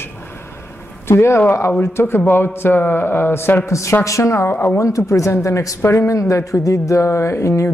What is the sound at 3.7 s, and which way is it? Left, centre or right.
Speech, left.